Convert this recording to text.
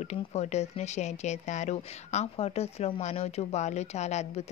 Shooting ఫొటోస్ను share చేశారు. ఆ ఫొటోస్లో మనోజ్, బాలు చాలా అద్భుతంగా.